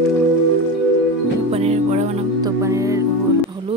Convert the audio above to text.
পনিরের বড়া বানাবো, তো পনিরের হলুদ।